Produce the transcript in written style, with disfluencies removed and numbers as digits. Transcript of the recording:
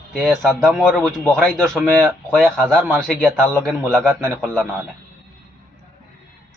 তে সাদ্দামর বকরা ঈদর সময় কয়েক হাজার মানষে গিয়া তার লগে মুলাকাত নানি করলা না অনে?